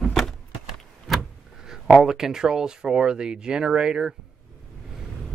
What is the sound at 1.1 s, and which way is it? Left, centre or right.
Vehicle, centre.